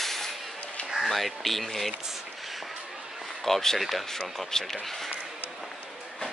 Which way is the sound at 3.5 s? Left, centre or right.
Centre.